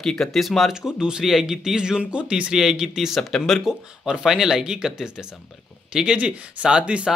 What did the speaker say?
31 मार्च को, दूसरी आएगी 30 जून को, तीसरी आएगी 30 सितंबर को और फाइनल आएगी 31 दिसंबर को। ठीक है जी। साथ ही साथ।